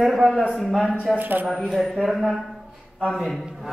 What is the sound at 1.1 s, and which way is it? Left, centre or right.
Speech, right.